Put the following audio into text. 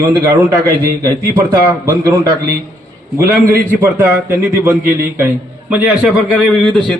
जिवंत गाळून टाकायची काय, ती प्रथा बंद करून टाकली. गुलामगिरीची प्रथा त्यांनी ती बंद केली काय. म्हणजे अशा प्रकारे विविध.